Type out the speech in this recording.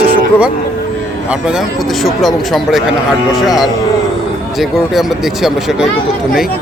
শুক্রবার, আপনারা জানেন প্রতি শুক্র এবং সোমবার এখানে হাট বসে। আর যে গরুটি আমরা দেখছি আমরা সেটা একটু তথ্য নেই।